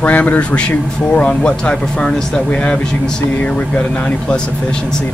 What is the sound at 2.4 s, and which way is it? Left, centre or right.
Speech, centre.